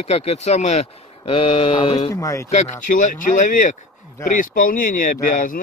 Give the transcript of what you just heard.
Как это самое, А вы снимаете как нас, человек при исполнении обязанностей.